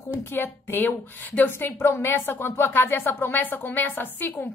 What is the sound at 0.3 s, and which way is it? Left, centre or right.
A woman's voice, left.